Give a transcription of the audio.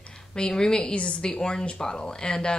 My roommate uses the orange bottle, and